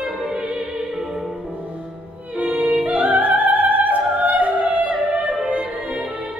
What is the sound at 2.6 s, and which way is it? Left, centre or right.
Music, right.